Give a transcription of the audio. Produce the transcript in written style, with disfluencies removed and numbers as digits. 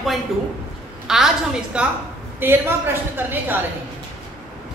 2। आज हम इसका 13वां प्रश्न करने जा रहे हैं।